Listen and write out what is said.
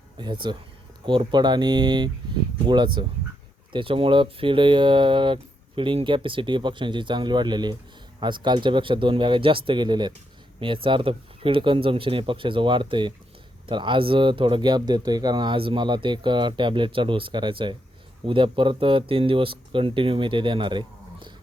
ह्याचं कोरफड आणि गुळाचं. त्याच्यामुळं फिडिंग कॅपॅसिटी पक्ष्यांची चांगली वाढलेली आहे. आज कालच्यापेक्षा 2 बॅगा जास्त गेलेल्या आहेत. याचा अर्थ फीड कन्झम्पशन हे पक्ष्याचं वाढतं आहे. तर आज थोडं गॅप देतो आहे, कारण आज मला ते एक टॅबलेटचा डोस करायचा आहे. उद्या परत 3 दिवस कंटिन्यू मी ते देणार आहे.